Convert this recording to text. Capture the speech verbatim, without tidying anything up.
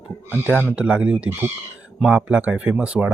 आणि त्यानंतर लागली होती भूक. मग आपला काय फेमस वडा.